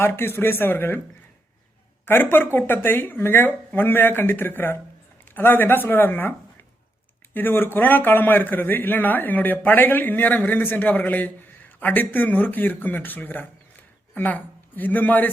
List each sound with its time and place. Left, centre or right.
0.0 s a man's voice: left
2.0 s a man's voice: left
7.3 s a man's voice: left